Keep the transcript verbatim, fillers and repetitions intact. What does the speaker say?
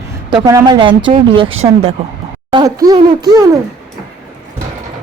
তখন আমার র্যাঞ্চোর রিয়াকশন দেখো। কি হলো, কি হলো?